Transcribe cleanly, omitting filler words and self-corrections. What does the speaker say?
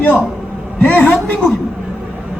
대한민국입니다.